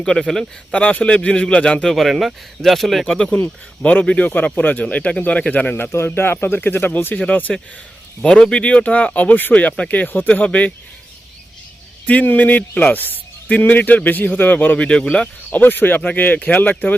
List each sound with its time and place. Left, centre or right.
0.0 s a man's voice: centre
0.8 s a man's voice: left; by 3.0 s centre
3.1 s a man's voice: centre
5.9 s speech: left
8.2 s speech: centre
12.0 s speech: left
15.5 s speech: left